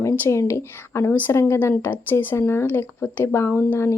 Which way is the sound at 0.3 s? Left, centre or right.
Left.